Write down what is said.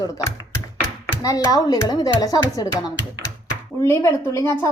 കൊടുക്കാം. അങ്ങനെ എല്ലാ ഉള്ളികളും ഇതേപോലെ ചതച്ചെടുക്കാം നമുക്ക്. ഉള്ളിയും വെളുത്തുള്ളിയും ഞാൻ